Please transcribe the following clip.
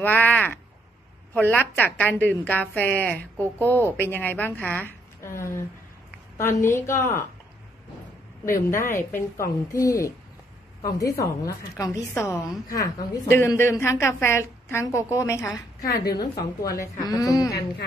ว่า ผลลัพธ์จากการดื่มกาแฟโกโก้เป็นยังไงบ้างคะ ตอนนี้ก็ ดื่มได้เป็นกล่องที่ สองแล้วค่ะ กล่องที่สอง ค่ะกล่องที่สอง ดื่มทั้งกาแฟทั้งโกโก้ไหมคะ ค่ะดื่มทั้งสองตัวเลยค่ะผสมกันค่ะ